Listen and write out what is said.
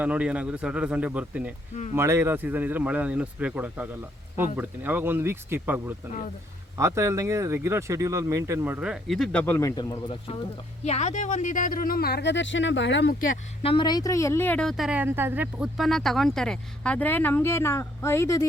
ನೋಡಿ ಏನಾಗುತ್ತೆ, Saturday Sunday ಬರ್ತೀನಿ, ಮಳೆ ಇರೋ ಸೀಸನ್ ಇದ್ರೆ ಮಳೆ ನಾನು ಏನು ಸ್ಪ್ರೇ ಕೊಡೋಕ್ಕಾಗಲ್ಲ, ಹೋಗ್ಬಿಡ್ತೀನಿ. ಅವಾಗ ಒಂದು ವೀಕ್ ಸ್ಕಿಪ್ ಆಗ್ಬಿಡುತ್ತೆ ನನಗೆ. ಆ ಥರ ಇಲ್ದಂಗೆ ರೆಗ್ಯುಲರ್ ಶೆಡ್ಯೂಲಲ್ಲಿ ಮೇಂಟೈನ್ ಮಾಡಿದ್ರೆ ಇದಕ್ಕೆ ಡಬಲ್ ಮೇಂಟೈನ್ ಮಾಡ್ಬೋದು ಆ್ಯಕ್ಚುಲಿ ತೋಟ. ಯಾವುದೇ ಒಂದು ಇದಾದ್ರೂ ಮಾರ್ಗದರ್ಶನ ಬಹಳ ಮುಖ್ಯ. ನಮ್ಮ ರೈತರು ಎಲ್ಲಿ ಎಡವುತ್ತಾರೆ ಅಂತಂದರೆ, ಉತ್ಪನ್ನ ತಗೊಳ್ತಾರೆ, ಆದರೆ ನಮಗೆ 5 ದಿನ.